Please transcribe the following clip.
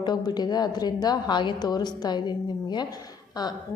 ಹೊರಟೋಗ್ಬಿಟ್ಟಿದೆ, ಅದರಿಂದ ಹಾಗೆ ತೋರಿಸ್ತಾ ಇದ್ದೀನಿ ನಿಮಗೆ.